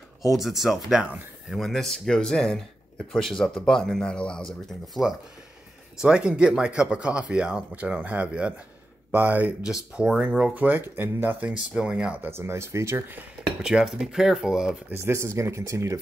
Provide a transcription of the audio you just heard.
Holds itself down. And when this goes in, it pushes up the button and that allows everything to flow. So I can get my cup of coffee out, which I don't have yet, by just pouring real quick and nothing spilling out. That's a nice feature. What you have to be careful of is this is going to continue to